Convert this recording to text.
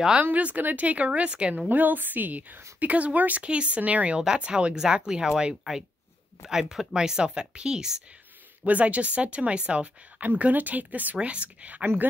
I'm just going to take a risk and we'll see. Because worst case scenario, that's exactly how I put myself at peace, was I just said to myself, I'm going to take this risk. I'm going